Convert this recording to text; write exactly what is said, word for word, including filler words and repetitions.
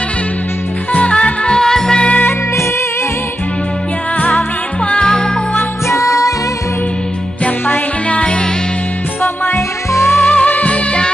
ถ้าเธอแสนดี อย่ามีความห่วงใย จะไปไหน ก็ไม่พ้น